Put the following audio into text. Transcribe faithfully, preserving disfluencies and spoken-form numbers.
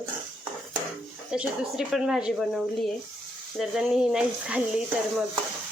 तशी दुसरी पण भाजी बनवली आहे. जर त्यांनी ही नाहीच खाल्ली तर मग.